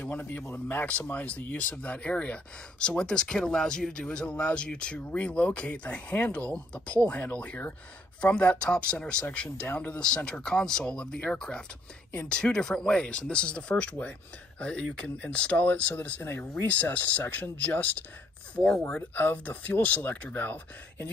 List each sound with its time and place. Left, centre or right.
0.2 s a man's voice: left
0.8 s speech: left
16.6 s speech: left